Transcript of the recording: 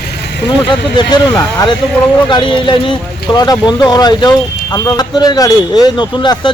কোনো ওটা তো দেখেরও না। আর এত বড় বড় গাড়ি এই লাইনে চলাটা বন্ধ করা, এটাও আমরা পাথরের গাড়ি এই নতুন রাস্তা।